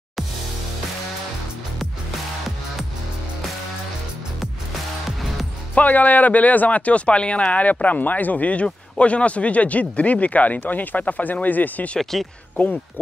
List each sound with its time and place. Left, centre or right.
5.8 s speech: left
12.0 s speech: centre